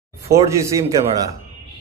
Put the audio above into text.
4G SIM camera.